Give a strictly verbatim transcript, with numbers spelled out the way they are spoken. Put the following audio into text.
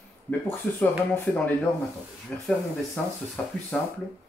Mais pour que ce soit vraiment fait dans les normes, attendez, je vais refaire mon dessin, ce sera plus simple.